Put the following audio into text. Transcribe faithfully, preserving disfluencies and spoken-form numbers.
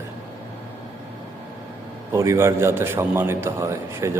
পরিবার যাতে সম্মানিত হয়। সে।